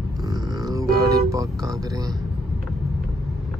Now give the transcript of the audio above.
गाड़ी पार्क कहाँ करें?